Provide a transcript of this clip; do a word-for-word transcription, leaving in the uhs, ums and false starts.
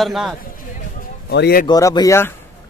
और ये गौरव भैया।